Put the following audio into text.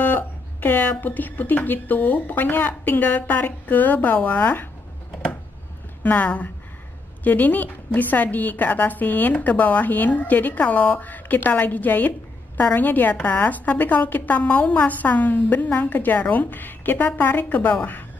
kayak putih-putih gitu. Pokoknya tinggal tarik ke bawah. Nah, jadi ini bisa di ke atasin, ke bawahin. Jadi kalau kita lagi jahit, taruhnya di atas. Tapi kalau kita mau masang benang ke jarum, kita tarik ke bawah.